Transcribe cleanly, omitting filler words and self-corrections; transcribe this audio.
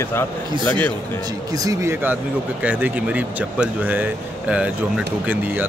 के साथ लगे होते हैं। जी, किसी भी एक आदमी को कह दे कि मेरी चप्पल जो है, जो हमने टोकन दिया।